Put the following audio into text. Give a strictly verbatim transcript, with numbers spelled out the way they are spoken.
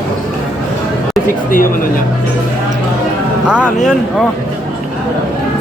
sixty yung ano niya. Ah, ano yun? Oh.